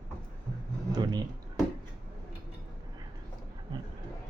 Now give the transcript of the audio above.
ตัวนี้